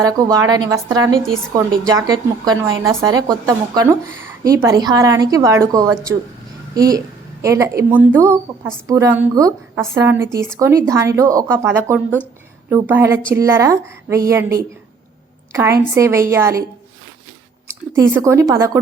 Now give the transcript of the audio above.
వరకు వాడని వస్త్రాన్ని తీసుకోండి. జాకెట్ ముక్కను అయినా సరే కొత్త ముక్కను ఈ పరిహారానికి వాడుకోవచ్చు. ముందు పసుపు రంగు వస్త్రాన్ని తీసుకొని దానిలో ఒక 11 రూపాయల చిల్లర వెయ్యండి. కాయిన్సే వెయ్యాలి. తీసుకొని 11.